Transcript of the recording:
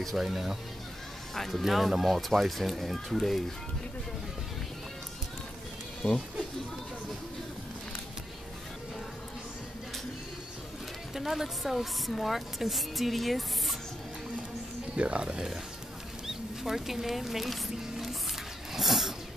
Right now. For being in the mall twice in 2 days. Hmm? Don't I look so smart and studious? Get out of here. Working in Macy's.